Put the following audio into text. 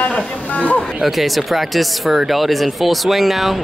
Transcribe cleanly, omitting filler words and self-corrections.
Okay, so practice for adult is in full swing now.